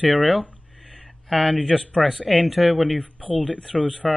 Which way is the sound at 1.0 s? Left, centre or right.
Centre.